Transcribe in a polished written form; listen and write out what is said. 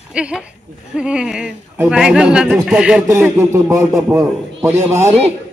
Ball ଚେଷ୍ଟା କରିଥିଲେ, କିନ୍ତୁ ବଲଟା ପଡ଼ିଆ ବାହାରେ।